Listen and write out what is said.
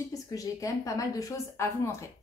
Parce que j'ai quand même pas mal de choses à vous montrer.